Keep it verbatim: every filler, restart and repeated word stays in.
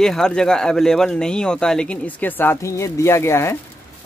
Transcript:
ये हर जगह अवेलेबल नहीं होता है, लेकिन इसके साथ ही ये दिया गया है।